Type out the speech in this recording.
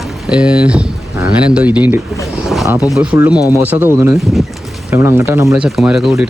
അങ്ങനെ എന്തോ ഇടിയുണ്ട്. അപ്പോൾ ഫുള്ള് മോമോസാ തോന്നുന്നു. നമ്മൾ അങ്ങോട്ടാണ് നമ്മളെ ചെക്കന്മാരൊക്കെ കൂട്ടിയിട്ട്.